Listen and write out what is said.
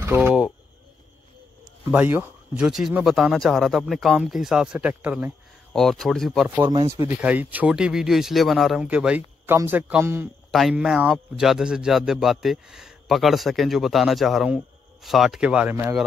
तो भाइयों जो चीज़ मैं बताना चाह रहा था, अपने काम के हिसाब से ट्रैक्टर लें, और थोड़ी सी परफॉर्मेंस भी दिखाई। छोटी वीडियो इसलिए बना रहा हूँ कि भाई कम से कम टाइम में आप ज़्यादा से ज़्यादा बातें पकड़ सकें जो बताना चाह रहा हूँ 60 के बारे में। अगर।